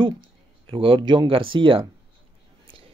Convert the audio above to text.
El jugador John García.